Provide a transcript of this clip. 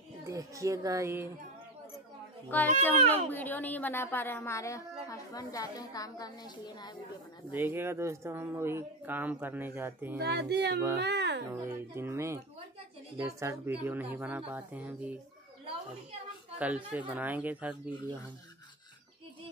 देखिएगा ये कल से हम लोग वीडियो नहीं बना पा रहे, हमारे हस्बैंड जाते हैं काम करने, इसलिए ना वीडियो बना। देखिएगा दोस्तों, हम वही काम करने जाते हैं सुबह, वही दिन में, इसलिए शॉर्ट वीडियो नहीं बना पाते हैं अभी। अब कल से बनाएंगे शॉर्ट वीडियो हम।